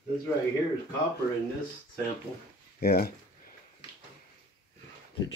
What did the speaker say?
This right here is copper in this sample. Yeah.